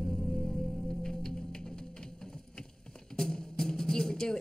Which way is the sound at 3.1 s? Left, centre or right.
Left.